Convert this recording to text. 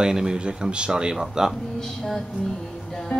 Playing the music, I'm sorry about that. Shut me down.